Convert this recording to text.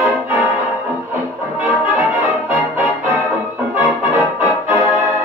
(no speech)